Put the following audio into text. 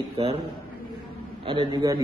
Twitter, ada juga di.